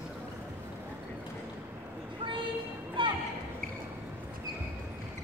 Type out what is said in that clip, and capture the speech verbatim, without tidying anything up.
Three, ten.